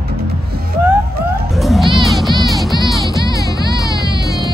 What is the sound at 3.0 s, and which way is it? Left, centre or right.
Music, centre.